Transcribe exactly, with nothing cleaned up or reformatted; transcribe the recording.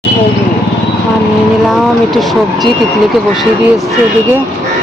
আর নিয়ে নিলাম একটু সবজি, তিতলিকে বসিয়ে দিয়ে এসছি এদিকে।